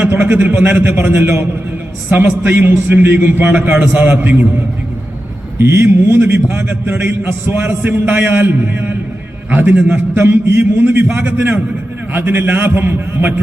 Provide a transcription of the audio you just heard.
തുടക്കത്തിൽ നേരത്തെ പറഞ്ഞല്ലോ, സമസ്തയും മുസ്ലിം ലീഗും പാണക്കാട് സാദാത്യങ്ങളും. ഈ മൂന്ന് വിഭാഗത്തിനിടയിൽ അസ്വാരസ്യമുണ്ടായാൽ അതിന് നഷ്ടം ഈ മൂന്ന് വിഭാഗത്തിനാണ്, അതിന് ലാഭം മറ്റു.